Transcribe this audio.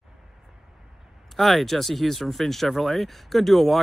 Hi, Jesse Hughes from Finch Chevrolet. Going to do a walk.